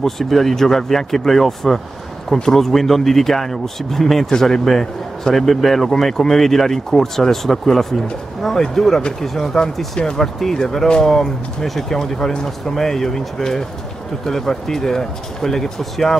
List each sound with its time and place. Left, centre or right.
0.0 s a man's voice: centre
11.1 s a man's voice: centre